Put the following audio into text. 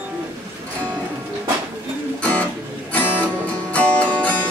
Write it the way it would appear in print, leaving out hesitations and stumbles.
(no speech)